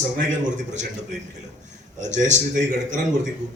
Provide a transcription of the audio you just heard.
सरनाईकांवरती प्रचंड प्रेम केलं, जयश्रीताई गडकरांवरती खूप.